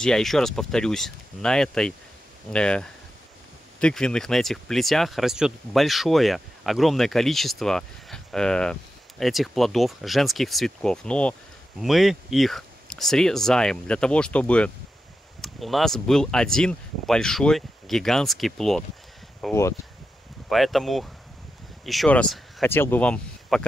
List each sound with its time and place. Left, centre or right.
0.0 s speech: centre